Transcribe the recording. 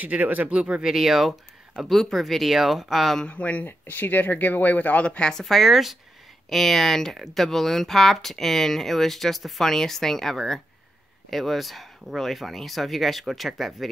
She did it was a blooper video when she did her giveaway with all the pacifiers, and the balloon popped, and it was just the funniest thing ever. It was really funny. So if you guys should go check that video.